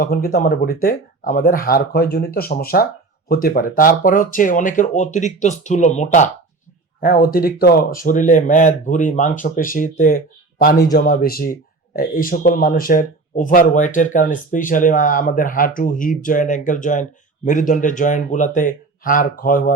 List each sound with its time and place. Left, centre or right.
0.0 s speech: left